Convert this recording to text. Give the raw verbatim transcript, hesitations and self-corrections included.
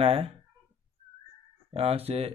है। यहाँ से।